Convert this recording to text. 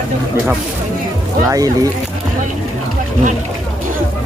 นี่ครับ หลายอีหลี